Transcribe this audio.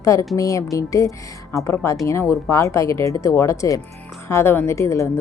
இருக்குமே அப்படின்ட்டு. அப்புறம் பார்த்தீங்கன்னா ஒரு பால் பாக்கெட் எடுத்து உடச்சி அதை வந்துட்டு இதில் வந்து.